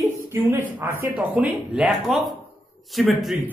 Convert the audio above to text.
Skewness আসে তখনই lack of symmetry.